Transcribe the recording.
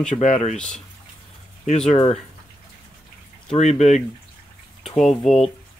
Bunch of batteries. These are three big 12 volt